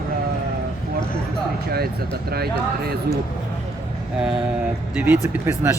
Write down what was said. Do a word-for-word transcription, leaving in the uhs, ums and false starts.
Форту зустрічається та Трайдент Тризуб. Е, дивіться, підписуйтесь на наш.